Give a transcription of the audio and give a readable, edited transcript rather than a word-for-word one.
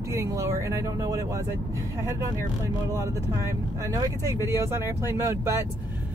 Getting lower, and I don't know what it was. I had it on airplane mode a lot of the time. I know I can take videos on airplane mode, but